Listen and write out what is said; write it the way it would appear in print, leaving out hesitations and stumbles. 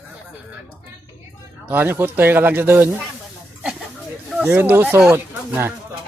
ตอนนี้คุณเตยกำลังจะเดิน ยืนดูสูตรนะ